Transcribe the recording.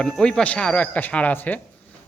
ওই পাশে আরও একটা ষাঁড় আছে।